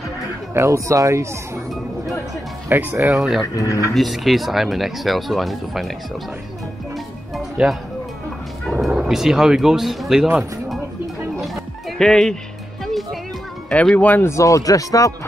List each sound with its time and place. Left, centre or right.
0.6 s speech: right
2.7 s speech: right
3.1 s speech: centre
3.5 s speech: left
3.9 s speech: centre
7.6 s speech: centre
8.8 s speech: centre
12.0 s speech: centre
12.8 s music: centre
13.7 s speech: centre
13.9 s speech: left
14.2 s speech: left